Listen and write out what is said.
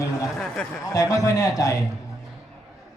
ไม่รู้นะ แต่ไม่ค่อยแน่ใจ